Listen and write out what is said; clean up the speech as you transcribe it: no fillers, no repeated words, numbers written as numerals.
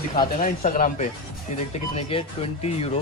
दिखाते हैं ना इंस्टाग्राम पे, ये देखते कितने के, 20 यूरो।